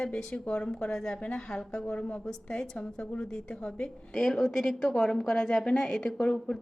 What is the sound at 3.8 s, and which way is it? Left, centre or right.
A woman's voice, centre.